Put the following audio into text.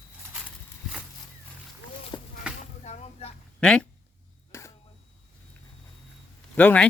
ไหน ลงไหน